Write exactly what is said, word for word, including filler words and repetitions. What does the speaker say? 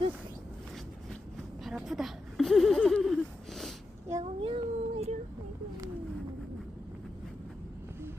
발 아프다. 야옹야옹 이리.